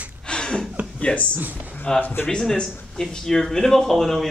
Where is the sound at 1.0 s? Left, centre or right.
Left.